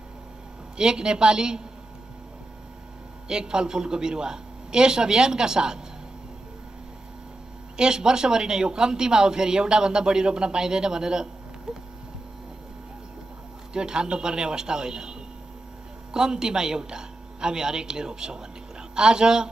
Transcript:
एक नेपाली एक फलफुलको बिरुवा। यस अभियानका साथ यस वर्षभरि नै यो कम्तीमा हो, फेरि एउटाभन्दा बढी रोप्न पाइँदैन भनेर त्यो ठान्नुपर्ने अवस्था होइन, कम्तीमा एउटा हामी हरेकले रोप्छौँ भन्ने कुरा। आज।